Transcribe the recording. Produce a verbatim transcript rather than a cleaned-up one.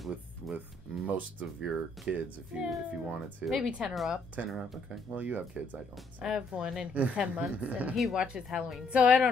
With with most of your kids if you if you wanted to. Maybe ten or up. ten or up. Okay. Well, you have kids. I don't. So. I have one, and he's ten months, and he watches Halloween. So I don't.